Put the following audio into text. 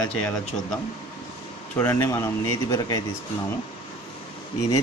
చేయాలో చూద్దాం. చూడండి, మనం నేతి బీరకాయ తీసుకున్నాము. ఈ నేతి